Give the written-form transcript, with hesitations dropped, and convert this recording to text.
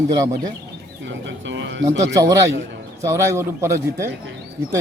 मंदिरामध्ये, नंतर चौराईवरून परत इथे.